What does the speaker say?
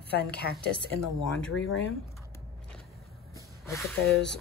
Fun cactus in the laundry room. Look at those